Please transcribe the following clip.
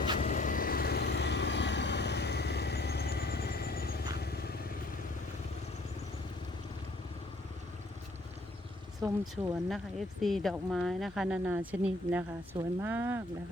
ชมสวนนะคะ FC ดอกไม้นะคะ นานาชนิดนะคะ สวยมากนะคะ